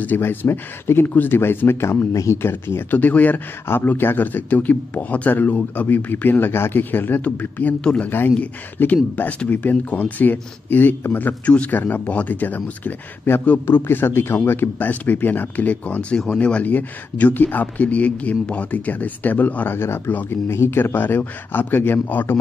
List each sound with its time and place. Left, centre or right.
0.2 s speech: left
3.6 s speech: left
8.7 s speech: left
11.4 s speech: left
16.6 s speech: left